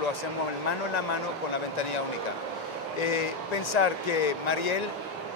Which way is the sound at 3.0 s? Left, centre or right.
Left.